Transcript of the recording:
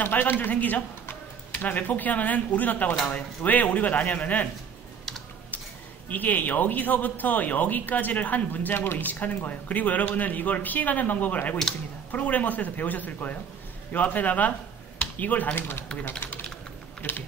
빨간 줄 생기죠? 그 다음 F4키 하면은 오류 났다고 나와요. 왜 오류가 나냐면은 이게 여기서부터 여기까지를 한 문장으로 인식하는 거예요. 그리고 여러분은 이걸 피해가는 방법을 알고 있습니다. 프로그래머스에서 배우셨을 거예요. 요 앞에다가 이걸 다는 거예요. 여기다가 이렇게.